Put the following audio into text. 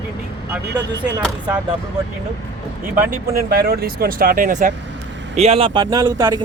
ఆ వీడియో చూసే నాకు ఈసారి డబ్బులు కొట్టిండు. ఈ బండి ఇప్పుడు నేను బై రోడ్ తీసుకొని స్టార్ట్ అయినా సార్. ఇవాళ 14 తారీఖు.